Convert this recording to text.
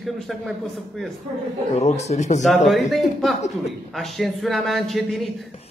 Că nu știu cum mai poți să pui asta. Te rog, seriozitate. Datorită impactului, ascensiunea mea a încetinit.